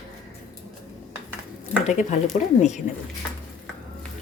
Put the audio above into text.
এটাকে ভালো করে মেখে নেব।